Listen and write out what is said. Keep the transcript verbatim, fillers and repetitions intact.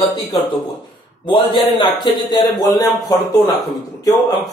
ગતિ કરતો બોલ. બોલ જ્યારે નાખીએ છીએ ત્યારે બોલને આમ ફરતો નાખો મિત્રો. કેવો? આમ.